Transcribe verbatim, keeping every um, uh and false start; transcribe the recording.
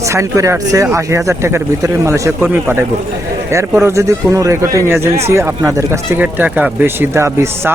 Sign করে আসছে আশি হাজার টাকার ভিতরে মালয়েশিয়া কর্মী পাঠাইব। এরপরও যদি কোনো রেকর্ডিং এজেন্সি আপনাদের কাছ থেকে টাকা বেশি দাবি।